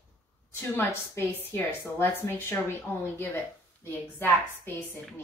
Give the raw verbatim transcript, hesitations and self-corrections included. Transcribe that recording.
Too much space here, so let's make sure we only give it the exact space it needs.